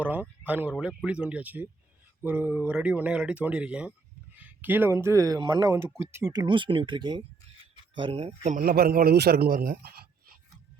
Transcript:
போகிறோம் பாருங்கள். ஒரு வழியாக குழி தோண்டியாச்சு. ஒரு அடி 1.25 அடி தோண்டியிருக்கேன். கீழே வந்து மண்ணை வந்து குத்தி விட்டு லூஸ் பண்ணி விட்டுருக்கேன். பாருங்கள், இந்த மண்ணை பாருங்கள், அவ்வளோ லூஸாக இருக்குன்னு பாருங்கள்.